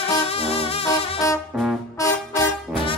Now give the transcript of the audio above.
(no speech)